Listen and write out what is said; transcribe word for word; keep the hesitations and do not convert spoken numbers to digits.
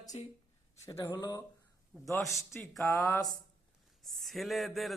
সেটা হলো দশটি কাজ ছেলেদের।